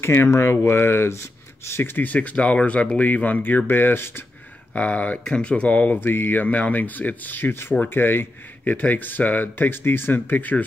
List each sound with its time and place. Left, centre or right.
0.0 s speech: left
2.0 s speech: left
4.7 s speech: left
5.2 s speech: left
5.9 s speech: left